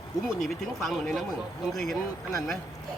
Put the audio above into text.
กูมุดหนีไปถึงฝั่งหมดเลยนะมึง มึงเคยเห็นอันนั้นไหม